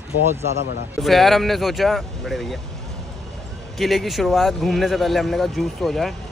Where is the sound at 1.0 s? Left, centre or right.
Centre.